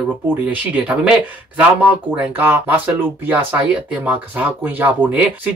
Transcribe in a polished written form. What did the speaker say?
report တွေလည်းရှိတယ်။ဒါပေမဲ့ကစားသမားကိုယ်တိုင်က Marcelo Bielsa ရဲ့အသင်းမှာကစားခွင့်ရဖို့နဲ့